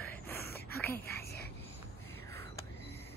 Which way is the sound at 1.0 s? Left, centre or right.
Left.